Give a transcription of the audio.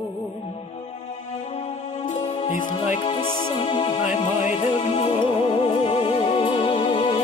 He's like the son I might have known.